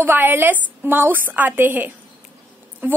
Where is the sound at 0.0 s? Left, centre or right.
Right.